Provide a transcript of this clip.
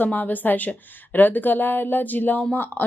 સમાવેશ થાય છે. રદ કરાયેલા જિલ્લાઓમાં.